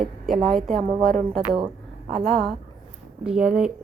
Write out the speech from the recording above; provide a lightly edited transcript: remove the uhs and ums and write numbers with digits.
ఎలా అయితే అమ్మవారు ఉంటుందో అలా రియల్.